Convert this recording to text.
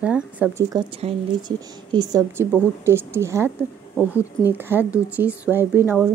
सब्जीके छानि लै छी। ई सब्जी बहुत टेस्टी हैत, बहुत नीक हैत। दू चीज सोयाबीन आओर।